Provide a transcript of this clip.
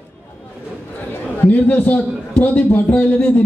निर्देशक प्रदीप भट्टराईले नै।